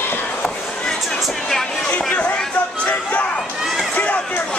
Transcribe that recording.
Get your chin down. Keep your hands up, chin down. Get out there.